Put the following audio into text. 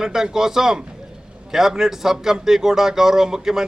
కోసం cabinet sub committee కూడా గౌరవ ముఖ్యమంత్రి.